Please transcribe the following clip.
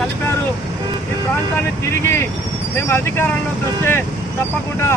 కలిపారు. ఈ ప్రాంతాన్ని తిరిగి మేము అధికారంలోకి వస్తే తప్పకుండా.